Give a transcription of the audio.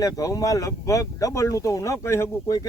એટલે ઘઉંમાં લગભગ ડબલનું તો હું ન કહી શકું કોઈ.